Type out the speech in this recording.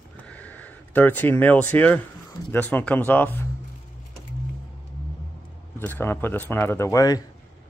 13 mils here. This one comes off. Just gonna put this one out of the way.